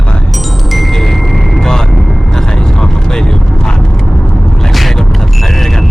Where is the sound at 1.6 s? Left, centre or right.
Left.